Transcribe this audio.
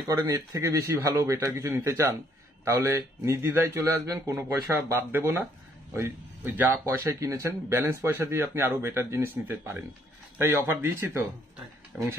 করেন এর থেকে বেশি ভালো বেটার কিছু নিতে চান, তাহলে নির্দ্বিধায় চলে আসবেন, কোনো পয়সা বাদ দেবো না। ওই যা পয়সায় কিনেছেন ব্যালেন্স পয়সা দিয়ে আপনি আরো বেটার জিনিস নিতে পারেন। তাই অফার দিয়েছি তো। এবং।